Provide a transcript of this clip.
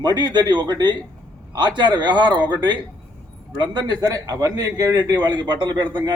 మడి దడి ఒకటి, ఆచార వ్యవహారం ఒకటి. వీళ్ళందరినీ సరే అవన్నీ ఇంకేంటి, వాళ్ళకి బట్టలు పెడతాం.